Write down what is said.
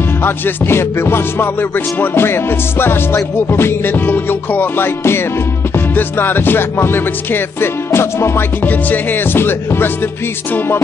I just amp it, watch my lyrics run rampant. Slash like Wolverine and pull your card like Gambit. There's not a track my lyrics can't fit. Touch my mic and get your hands split. Rest in peace to my